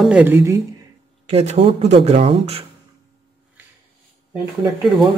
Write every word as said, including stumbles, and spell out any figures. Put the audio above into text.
L E D cathode to the ground and connected one.